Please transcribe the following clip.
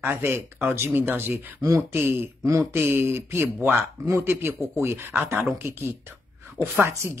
Avèk Jimmy Danger, monte, monte pye bwa, monte pye kokoye, a talon kikit. Ou fatige.